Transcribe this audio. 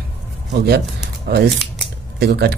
हो गया। और इस को कट।